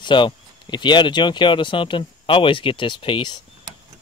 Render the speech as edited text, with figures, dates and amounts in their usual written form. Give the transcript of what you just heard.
So if you had a junkyard or something, always get this piece.